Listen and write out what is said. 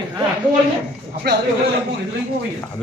அங்க போறீங்க. அப்படியே அதுல போங்க, இதுலயும் போவீங்க.